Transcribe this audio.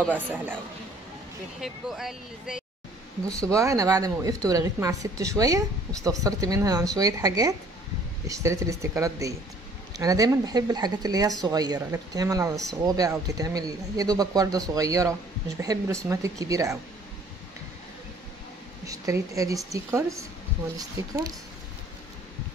بقى سهل قوي. بيحبوا زي. بصوا بقى، أنا بعد ما وقفت ورغيت مع الست شوية واستفسرت منها عن شوية حاجات، اشتريت الاستيكرات ديت. أنا دايما بحب الحاجات اللي هي الصغيرة اللي بتتعمل على الصوابع أو بتتعمل يا دوبك ورده صغيرة، مش بحب الرسومات الكبيرة قوي. اشتريت ادي stickers وادي stickers.